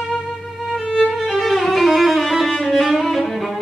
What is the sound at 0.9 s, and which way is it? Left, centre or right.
Violin, centre.